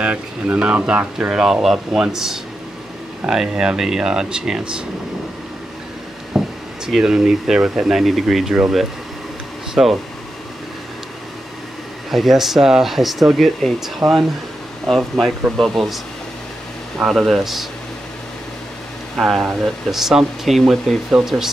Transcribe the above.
And then I'll doctor it all up once I have a chance to get underneath there with that 90-degree drill bit. So I guess I still get a ton of microbubbles out of this. The sump came with a filter.